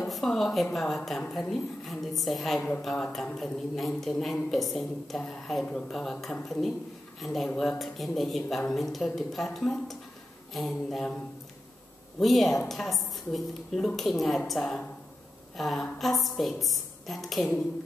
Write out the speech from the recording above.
For a power company, and it's a hydropower company, 99% hydropower company, and I work in the environmental department, and we are tasked with looking at aspects that can